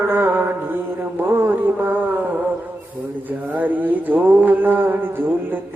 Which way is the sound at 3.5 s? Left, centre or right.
Right.